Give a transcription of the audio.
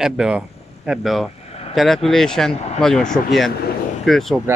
Ebbe a településen nagyon sok ilyen kőszobrát.